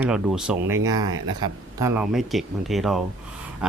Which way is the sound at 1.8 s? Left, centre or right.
Centre.